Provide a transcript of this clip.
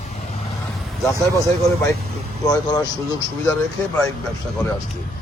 যাচাই বাছাই করে বাইক ক্রয় করার সুযোগ সুবিধা রেখে বাইক ব্যবসা করে আসছি।